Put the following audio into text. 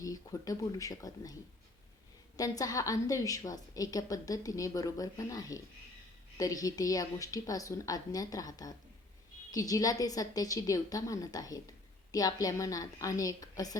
खोटं बोलू शकत नाही. त्यांचा हा अंधविश्वास एका पद्धतीने बरोबर पण आहे. तरीही ते या गोष्टीपासून अज्ञात राहतात की जिला ते सत्याची देवता मानत आहेत ती आपल्या मनात अनेक.